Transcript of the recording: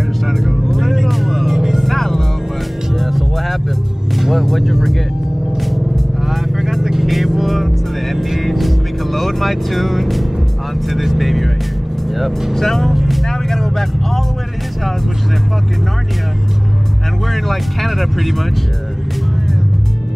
Just trying to go a little low. Not low, but... Yeah, so what happened? What'd you forget? I forgot the cable to the MBH so we can load my tune onto this baby right here. Yep. So now we gotta go back all the way to his house, which is in fucking Narnia. And we're in like Canada pretty much. Yeah.